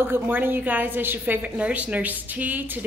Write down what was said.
Good morning, you guys. It's your favorite nurse, Nurse T. Today.